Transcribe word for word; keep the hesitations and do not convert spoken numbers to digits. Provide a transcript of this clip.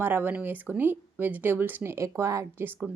రవ్వని వేసుకుని వెజిటేబుల్స్ని ఎక్కువ యాడ్ చేసుకుంటాం.